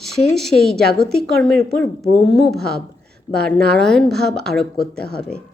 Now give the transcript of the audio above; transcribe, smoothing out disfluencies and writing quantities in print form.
সেই জাগতিক কর্মের উপর ব্রহ্মভাব বা নারায়ণ ভাব আরোপ করতে হবে।